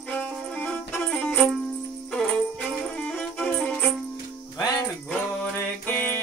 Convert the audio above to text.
Van गोर के।